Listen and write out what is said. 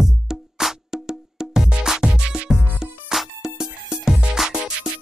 (no speech)